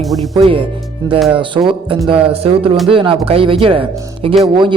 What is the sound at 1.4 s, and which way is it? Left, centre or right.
Speech, centre.